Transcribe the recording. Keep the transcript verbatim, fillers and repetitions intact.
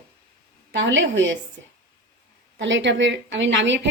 তাহলে হয়ে এসছে। তাহলে এটা বের আমি নামিয়ে ফেলি।